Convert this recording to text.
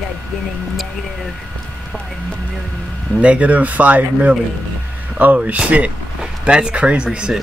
Like getting -5 million. -5 million. Oh shit. That's crazy shit.